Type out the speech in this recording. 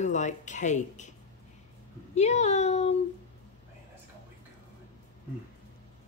Like cake. Yum! Man, that's gonna be good.